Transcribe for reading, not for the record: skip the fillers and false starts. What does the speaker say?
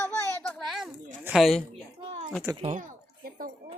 พ่ออย่าตกน้ำ ใคร ไม่ตกหรอก อย่าตก